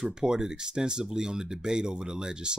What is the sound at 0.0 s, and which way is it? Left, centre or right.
Speech, centre.